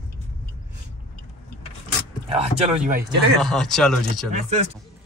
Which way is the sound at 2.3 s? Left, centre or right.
Right.